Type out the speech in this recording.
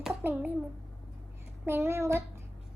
ก็เป็นแม่มด เป็นแม่มด